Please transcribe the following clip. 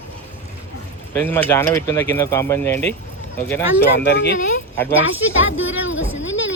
Friends, మా జాహ్నవి ఇట్టుందా కింద comment చేయండి, ఓకేనా? సో అందరికీ అడ్వాన్స్. జాస్విత దూరం వస్తుంది. నేను.